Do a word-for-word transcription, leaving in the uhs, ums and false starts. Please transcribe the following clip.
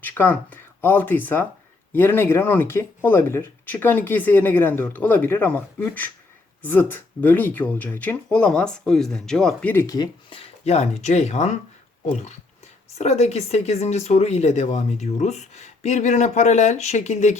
Çıkan altı ise yerine giren on iki olabilir. Çıkan iki ise yerine giren dört olabilir ama üç zıt bölü iki olacağı için olamaz. O yüzden cevap bir iki yani Ceyhan olur. Sıradaki sekizinci soru ile devam ediyoruz. Birbirine paralel şekildeki